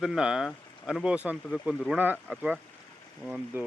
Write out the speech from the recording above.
ಅದನ್ನು ಅನುಭವಿಸುವಂಥದ್ದಕ್ಕೊಂದು ಋಣ ಅಥವಾ ಒಂದು.